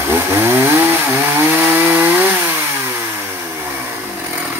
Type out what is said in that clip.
(no speech)